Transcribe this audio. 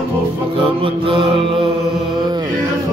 Mo fakamatala.